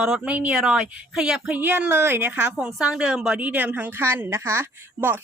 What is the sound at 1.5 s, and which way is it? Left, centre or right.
A woman's voice, right.